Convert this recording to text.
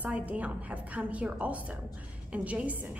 Down have come here also, and Jason.